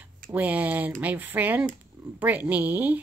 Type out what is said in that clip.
When my friend Brittany